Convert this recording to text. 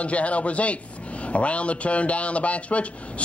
Hanover's eighth. Around the turn, down the backstretch.